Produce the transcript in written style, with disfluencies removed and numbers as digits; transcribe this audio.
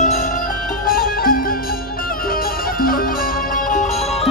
(no speech)